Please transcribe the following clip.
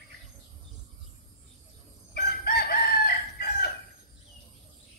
(no speech)